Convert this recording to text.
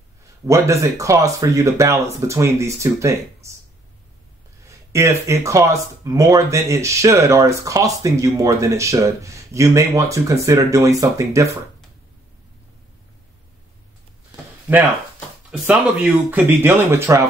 What does it cost for you to balance between these two things? If it costs more than it should, or is costing you more than it should, you may want to consider doing something different. Now, some of you could be dealing with travel.